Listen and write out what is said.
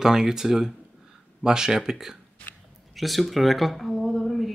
Brutalna igrica, ljudi. Baš je epic. Šta si upravo rekla? Ali ovo dobro.